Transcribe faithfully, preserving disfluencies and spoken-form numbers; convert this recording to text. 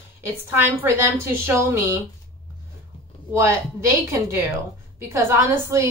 It's time for them to show me what they can do, because honestly,